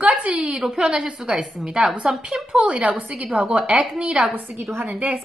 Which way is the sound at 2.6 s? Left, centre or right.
Right.